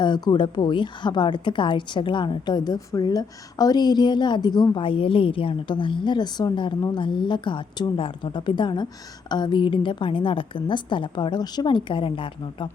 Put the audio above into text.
കൂടെ പോയി. അപ്പോൾ അവിടുത്തെ കാഴ്ചകളാണ് കേട്ടോ ഇത്. ഫുള്ള് ആ ഒരു ഏരിയയിൽ അധികവും വയൽ ഏരിയ ആണ് കേട്ടോ. നല്ല രസമുണ്ടായിരുന്നു, നല്ല കാറ്റും ഉണ്ടായിരുന്നു കേട്ടോ. അപ്പോൾ ഇതാണ് വീടിന്റെ പണി നടക്കുന്ന സ്ഥലം. അപ്പോൾ അവിടെ കുറച്ച് പണിക്കാരുണ്ടായിരുന്നു കേട്ടോ.